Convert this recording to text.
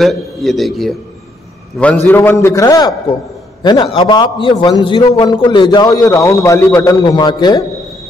ये देखिए 101 दिख रहा है आपको, है ना। अब आप ये 101 को ले जाओ, ये राउंड वाली बटन घुमा के।